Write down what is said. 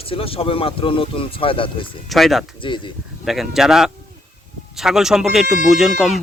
ছিল সবে মাত্র নতুন 6 দাঁত হয়েছে। 6 দাঁত। জি জি। দেখেন, যারা ছাগল সম্পর্কে একটু বুঝেন কম।